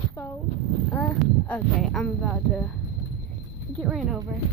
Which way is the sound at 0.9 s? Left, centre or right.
Centre.